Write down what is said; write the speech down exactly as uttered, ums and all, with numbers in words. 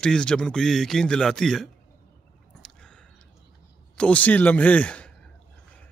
जब उनको ये यकीन दिलाती है तो उसी लम्हे।